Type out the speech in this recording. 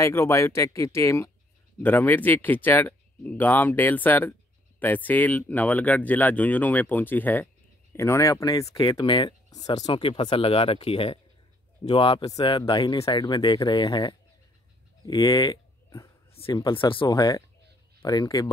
Agro biotech की team Dharmveer जी खिचड़, गांव डेलसर, तहसील नवलगढ़, जिला झुंझुनू में पहुंची है। इन्होंने अपने इस खेत में सरसों की फसल लगा रखी है, जो आप इस दाहिनी साइड में देख रहे हैं। ये सिंपल सरसों है, पर इनके।